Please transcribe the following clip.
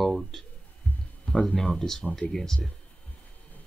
What's the name of this font again, sir?